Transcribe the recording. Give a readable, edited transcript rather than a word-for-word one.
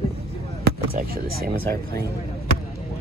That's actually the same as our plane.